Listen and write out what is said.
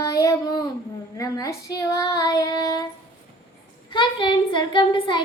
Om Om Namah Shivaya. Hi friends, welcome to Sai.